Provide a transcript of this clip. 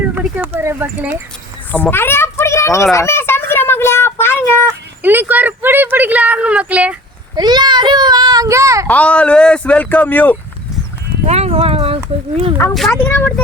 பிடிக்க போறேன் மக்களே. ஆமா. நிறைய பிடிக்கிறாங்க. வாங்கடா. சமைக்கிற மக்களே, பாருங்க. இன்னைக்கு ஒரு புடி பிடிக்கலாம் மக்களே. எல்லாரும் வாங்க. Always welcome you. வாங்க வாங்க வாங்க, போய் மீன். அவங்க பாத்தீங்கன்னா.